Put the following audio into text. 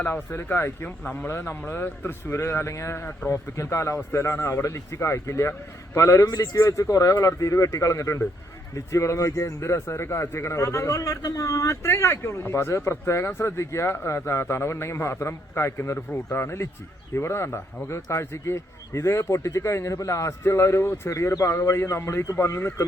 കാലാവസ്ഥയിൽ കായ്ക്കും. നമ്മൾ തൃശ്ശൂർ അല്ലെങ്കിൽ ട്രോപ്പിക്കൽ കാലാവസ്ഥയിലാണ്, അവിടെ ലിച്ചി കായ്ക്കില്ല. പലരും ലിച്ചി വെച്ച് കുറെ വളർത്തിയിട്ട് വെട്ടിക്കളഞ്ഞിട്ടുണ്ട്. ലിച്ചി ഇവിടെ നോക്കിയാൽ എന്ത് രസമായിട്ട് കായ്ച്ചേക്കണ വെറുതെ. ഉള്ളിടത്ത് മാത്രമേ കായ്ക്കുള്ളൂ. അപ്പൊ അത് പ്രത്യേകം ശ്രദ്ധിക്കുക. തണവുണ്ടെങ്കിൽ മാത്രം കായ്ക്കുന്ന ഒരു ഫ്രൂട്ടാണ് ലിച്ചി. ഇവിടെ കണ്ട നമുക്ക് കാഴ്ചക്ക് ഇത് പൊട്ടിച്ച് കഴിഞ്ഞിട്ട് ലാസ്റ്റ് ഉള്ള ഒരു ചെറിയൊരു ഭാഗം വഴി നമ്മൾ ഈ വന്ന് നിൽക്കുന്ന.